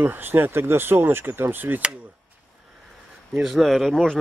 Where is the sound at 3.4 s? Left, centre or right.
Centre.